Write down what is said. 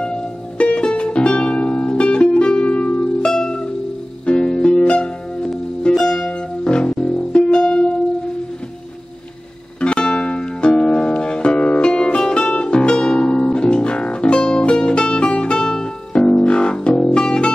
(no speech)